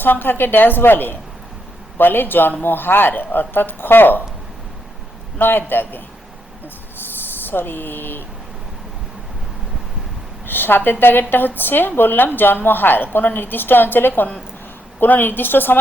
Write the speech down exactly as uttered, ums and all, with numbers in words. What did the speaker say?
সংখ্যাকে ড্যাশ বলে বলে জন্মহার, অর্থাৎ খ। নয়ের দাগে, সরি, সাতের দাগেরটা হচ্ছে বললাম জন্মহার, কোনো নির্দিষ্ট অঞ্চলে কোন কোনো নির্দিষ্ট সময়।